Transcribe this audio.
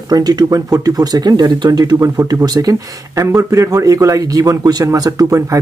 22.44 second, that is 22.44 second. Amber period for A को लागि given क्वेसनमा छ 2.5।